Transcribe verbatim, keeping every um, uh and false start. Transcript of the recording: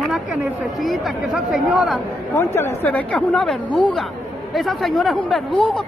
Que necesita, que esa señora, cónchale, se ve que es una verduga. Esa señora es un verdugo.